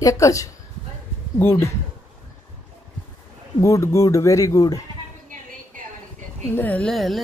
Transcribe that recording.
એક જ. Good good good, very good. લે લે લે.